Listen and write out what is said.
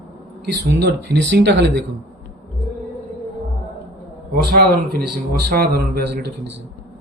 কি সুন্দর ফিনিশিংটা খালি দেখুন, অসাধারণ ফিনিশিং, অসাধারণ ব্রেসলেটের ফিনিশিং।